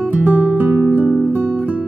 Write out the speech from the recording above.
(no speech)